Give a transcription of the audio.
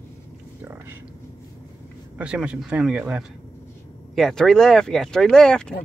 Gosh. Let's see how much of the family got left. You got 3 left. You got 3 left.